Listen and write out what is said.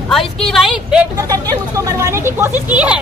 और इसकी वाइफ बेफिक्र करके मुझको मरवाने की कोशिश की है।